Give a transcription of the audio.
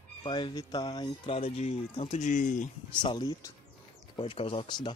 Para evitar a entrada de tanto de salito, que pode causar oxidação.